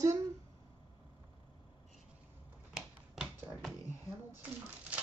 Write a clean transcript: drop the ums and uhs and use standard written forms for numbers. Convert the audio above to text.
Dougie Hamilton.